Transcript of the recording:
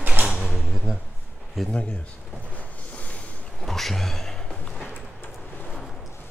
Nie, jednak jest. Boże.